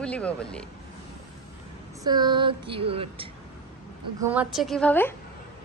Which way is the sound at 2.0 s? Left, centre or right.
Centre.